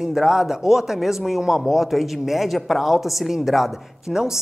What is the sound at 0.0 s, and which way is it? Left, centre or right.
A woman's voice, centre.